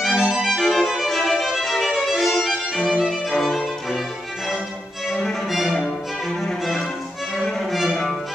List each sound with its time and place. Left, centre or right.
0.0 s music: centre
1.0 s violin: centre
5.5 s violin: centre
6.4 s music: centre
7.7 s violin: centre